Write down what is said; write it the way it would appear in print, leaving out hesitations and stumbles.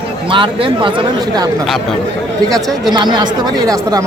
মারবেন বাঁচাবেন সেটা আপনার। আপনার ব্যাপার। ঠিক আছে, যেন আমি আসতে পারি এই রাস্তাটা।